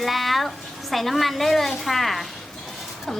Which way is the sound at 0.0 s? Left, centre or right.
Centre.